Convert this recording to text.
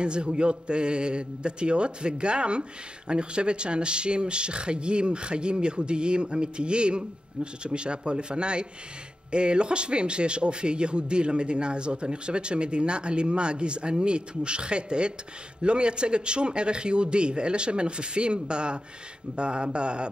זהויות דתיות, וגם אני חושבת שאנשים שחיים חיים יהודיים אמיתיים, אני חושבת שמי שהיה פה לפניי, לא חושבים שיש אופי יהודי למדינה הזאת. אני חושבת שמדינה אלימה, גזענית, מושחתת, לא מייצגת שום ערך יהודי, ואלה שמנופפים.